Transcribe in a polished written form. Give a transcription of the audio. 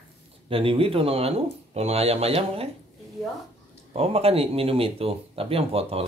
Dan ini donong anu, donong ayam-ayam kae. Iya. Oh, makan minum itu, tapi yang botol.